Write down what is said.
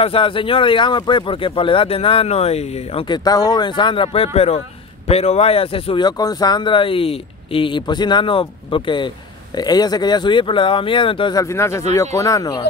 O sea, señora, digamos, pues, porque para la edad de Nano, y aunque está joven Sandra, pues, pero vaya, se subió con Sandra y pues sí, Nano, porque ella se quería subir, pero le daba miedo, entonces al final se subió con Nano.